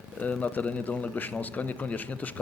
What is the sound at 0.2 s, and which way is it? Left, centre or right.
A man's voice, left.